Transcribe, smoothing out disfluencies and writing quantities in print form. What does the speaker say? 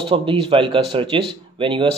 Of these wildcard searches when you are